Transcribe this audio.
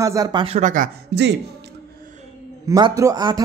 500 টাকা। জি, মাত্র 8।